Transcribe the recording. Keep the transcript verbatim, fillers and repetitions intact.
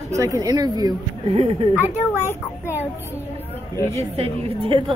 It's like an interview. I don't like grilled cheese. You just said you did.